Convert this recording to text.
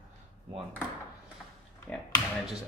1. Yeah, and I just